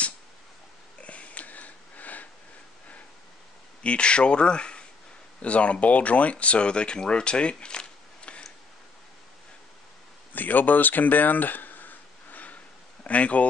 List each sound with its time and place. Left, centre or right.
1.0 s sniff: left
3.8 s speech: left
10.3 s a sound: left
13.0 s speech: left